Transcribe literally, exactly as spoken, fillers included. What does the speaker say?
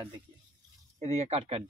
देखिए, এদিকে কাট কাট।